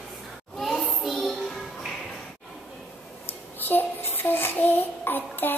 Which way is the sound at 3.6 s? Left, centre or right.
Left.